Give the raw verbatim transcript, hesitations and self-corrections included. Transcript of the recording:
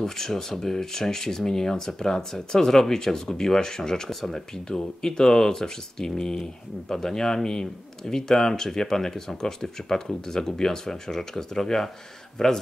Czy osoby częściej zmieniające pracę. Co zrobić, jak zgubiłaś książeczkę sanepidu i to ze wszystkimi badaniami. Witam, czy wie Pan, jakie są koszty w przypadku, gdy zagubiłem swoją książeczkę zdrowia wraz z